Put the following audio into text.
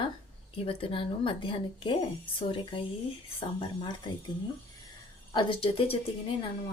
ಇವತ್ತು ನಾನು ಮಧ್ಯಾಹ್ನಕ್ಕೆ ಸೋರೆಕಾಯಿ ಸಾಂಬಾರು ಮಾಡ್ತಾಯಿದ್ದೀನಿ. ಅದ್ರ ಜೊತೆ ಜೊತೆಗೇ ನಾನು.